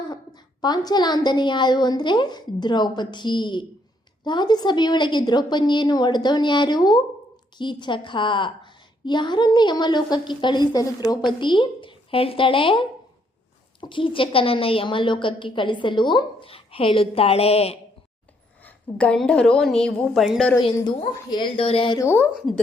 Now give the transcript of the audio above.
ಪಾಂಚಾಲಾಂಧನೆ ಯಾರು ಅಂದರೆ ದ್ರೌಪದಿ. ರಾಜ್ಯಸಭೆಯೊಳಗೆ ದ್ರೌಪದಿಯನ್ನು ಒಡೆದವನು ಯಾರು? ಕೀಚಕ. ಯಾರನ್ನು ಯಮಲೋಕಕ್ಕೆ ಕಳುಹಿಸಲು ದ್ರೌಪದಿ ಹೇಳ್ತಾಳೆ? ಕೀಚಕನನ್ನು ಯಮಲೋಕಕ್ಕೆ ಕಳಿಸಲು ಹೇಳುತ್ತಾಳೆ. ಗಂಡರೋ ನೀವು ಬಂಡರೋ ಎಂದು ಹೇಳ್ದವ್ರು ಯಾರು?